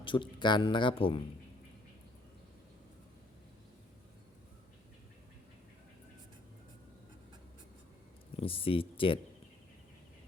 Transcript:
ชุดกันนะครับผม มี47